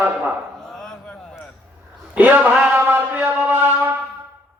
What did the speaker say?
আকবার। প্রিয় ভাই আমার, প্রিয় বাবা।